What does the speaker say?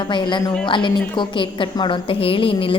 ಎಲ್ಲನೂ ಅಲ್ಲಿ ನಿಂತ್ಕೋ, ಕೇಕ್ ಕಟ್ ಮಾಡು ಅಂತ ಹೇಳಿ.